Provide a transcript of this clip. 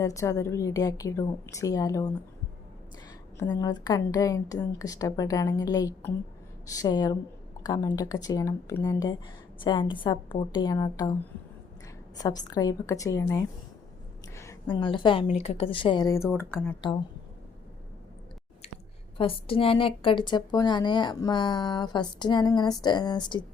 വിചാരിച്ചു അതൊരു വീഡിയോ ആക്കി ഇടും ചെയ്യാലോ എന്ന്. അപ്പോൾ നിങ്ങളത് കണ്ടു കഴിഞ്ഞിട്ട് നിങ്ങൾക്ക് ഇഷ്ടപ്പെടുകയാണെങ്കിൽ ലൈക്കും ഷെയറും കമൻറ്റൊക്കെ ചെയ്യണം. പിന്നെ എന്റെ ചാനൽ സപ്പോർട്ട് ചെയ്യണം കേട്ടോ, സബ്സ്ക്രൈബൊക്കെ ചെയ്യണേ. നിങ്ങളുടെ ഫാമിലിക്കൊക്കെ ഇത് ഷെയർ ചെയ്ത് കൊടുക്കണം കേട്ടോ. ഫസ്റ്റ് ഞാൻ നെക്കടിച്ചപ്പോൾ ഞാനിങ്ങനെ സ്റ്റിച്ച്.